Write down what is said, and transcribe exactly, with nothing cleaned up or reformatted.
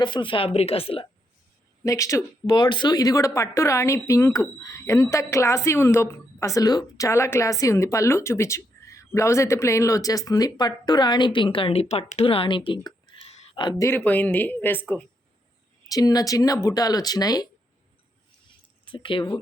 Full fabric అసలు. Next boards, ఇది కూడా పట్టు రాణి పింక్. ఎంత క్లాసీ ఉందో అసలు, చాలా క్లాసీ ఉంది. పళ్ళు చూపించు. బ్లౌజ్ అయితే ప్లెయిన్లో వచ్చేస్తుంది. పట్టు రాణి పింక్ అండి, పట్టు రాణి పింక్ అద్దిరిపోయింది. వేసుకో. చిన్న చిన్న బుటాలు వచ్చినాయి. కెవ్వు.